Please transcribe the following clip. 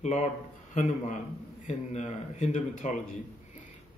Lord Hanuman in Hindu mythology.